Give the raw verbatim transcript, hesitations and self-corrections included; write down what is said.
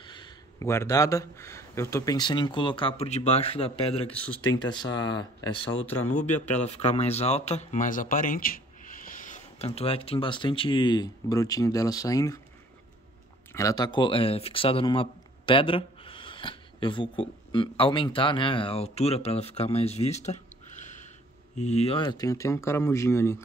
Guardada. Eu tô pensando em colocar por debaixo da pedra que sustenta essa, essa outra anúbia, pra ela ficar mais alta, mais aparente. Tanto é que tem bastante brotinho dela saindo. Ela tá é, fixada numa pedra. Eu vou aumentar, né, a altura pra ela ficar mais vista. E olha, tem até um caramujinho ali.